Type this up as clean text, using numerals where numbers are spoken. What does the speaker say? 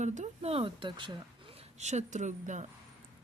ನಾ ಒತ್ತಕ್ಷರ. ಶತ್ರುಘ್ನ.